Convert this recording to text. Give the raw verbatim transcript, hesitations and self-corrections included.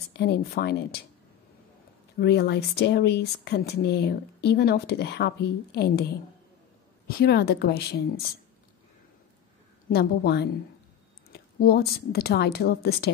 And infinite. Real life stories continue even after the happy ending. Here are the questions. Number one. What's the title of the story?